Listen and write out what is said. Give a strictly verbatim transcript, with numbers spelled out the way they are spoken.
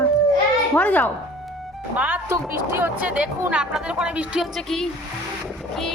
ঘরে যাও। মারাত্মক বৃষ্টি হচ্ছে, দেখুন আপনাদের ওখানে বৃষ্টি হচ্ছে কি? কি?